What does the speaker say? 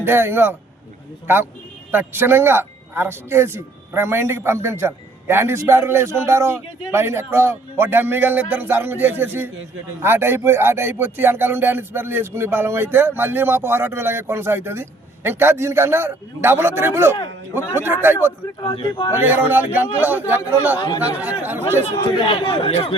అంటే ఇంకో తక్షణంగా అరెస్ట్ చేసి రిమైండ్కి పంపించాలి. యాంటీస్ బ్యాటరీలు వేసుకుంటారో పైన ఎక్కడో ఓ డమ్మీగా ఇద్దరు సరెండర్ చేసేసి ఆ టైప్ వచ్చి వెనకాల ఉండి యాంటీస్ బ్యాటరీలు వేసుకునే బలం అయితే మళ్ళీ మా పోరాటం ఇలాగే కొనసాగుతుంది. ఇంకా దీనికన్నా డబుల్ త్రిబుల్ ఉధృతి అయిపోతుంది. ఒక 24 గంటల్లో ఎక్కడున్నా అరెస్ట్ చేసి చూపించాలి.